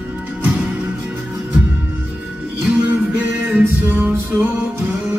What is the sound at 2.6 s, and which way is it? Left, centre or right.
Music, centre.